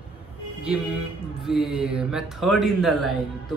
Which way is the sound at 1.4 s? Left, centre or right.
Centre.